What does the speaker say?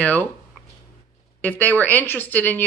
If they were interested in you,